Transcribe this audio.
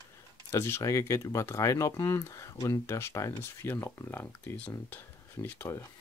Also die Schräge geht über 3 Noppen und der Stein ist 4 Noppen lang. Die sind, finde ich, toll.